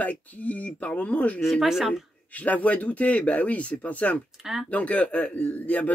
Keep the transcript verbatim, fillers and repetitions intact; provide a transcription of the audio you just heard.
Qui, par moment, je, C'est pas simple. Je la vois douter. Ben oui, c'est pas simple. Hein? Donc, euh, il y a